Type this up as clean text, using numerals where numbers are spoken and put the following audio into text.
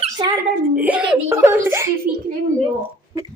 Şu anda ne dediğini hiçbir fikrim yok.